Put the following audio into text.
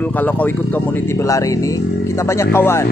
Kalau kau ikut komuniti berlari ini, kita banyak kawan.